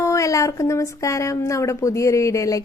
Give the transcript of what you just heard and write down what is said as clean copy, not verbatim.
എല്ലാവർക്കും നമസ്കാരം. നമ്മുടെ പുതിയൊരു വീഡിയോയിലേക്ക്.